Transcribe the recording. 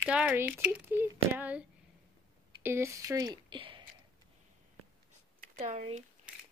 Sorry, take these down in the street. Sorry.